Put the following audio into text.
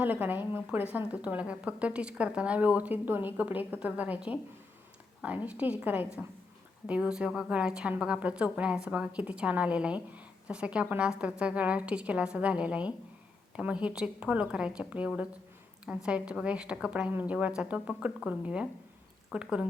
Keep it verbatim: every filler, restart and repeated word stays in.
झालं का नाही मग पुढे सांगतो तुम्हाला काय. फक्त स्टिच करताना व्यवस्थित दोन्ही कपडे एकत्र धरायचे आणि स्टिच करायचं. ते व्यवस्थित बघा गळा छान बघा आपला चौकोनी आहे असं बघा किती छान आलेला आहे. जसं की आपण अस्तरचा गळा स्टिच केला असं झालेला आहे. त्यामुळे ही ट्रिक फॉलो करायची आपलं एवढंच. आणि साईडचं बघा एक्स्ट्रा कपडा आहे म्हणजे वरचा तो आपण कट करून घेऊया. कट करून.